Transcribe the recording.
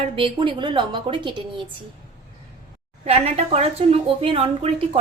আর বেগুন এগুলো লম্বা করে কেটে নিয়েছি। রান্নাটা করার জন্য ওভেন অন করে একটি